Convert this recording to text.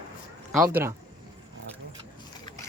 ఆపుతున్నా.